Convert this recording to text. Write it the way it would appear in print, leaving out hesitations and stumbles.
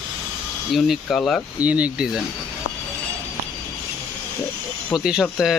Unique colour, unique design. প্রতি সপ্তাহে।